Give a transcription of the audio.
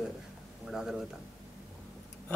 உங்களோட ஆதரவு தாங்க.